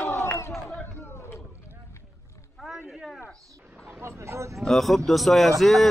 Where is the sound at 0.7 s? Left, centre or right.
Left.